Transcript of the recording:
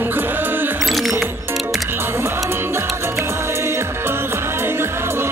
Көлінде армандағыдай аппақ.